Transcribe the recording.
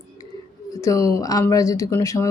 তো আমরা যদি কোনো সময়।